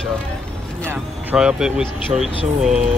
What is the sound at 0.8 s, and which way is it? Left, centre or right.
Speech, centre.